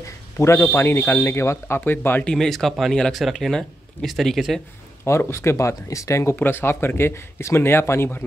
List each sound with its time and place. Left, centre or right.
0.4 s a man's voice: left
2.3 s speech: centre
5.0 s speech: left